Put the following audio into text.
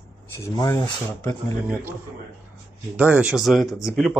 Седьмая, 45 миллиметров. Да, я сейчас за этот запилю.